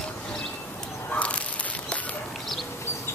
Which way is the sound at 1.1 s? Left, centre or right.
Left.